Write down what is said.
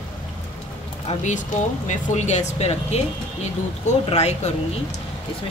अभी इसको मैं फुल गैस पे रख के ये दूध को ड्राई करूँगी। इसमें।